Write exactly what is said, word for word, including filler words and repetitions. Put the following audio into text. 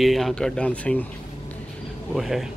ये यहाँ का डांसिंग वो है।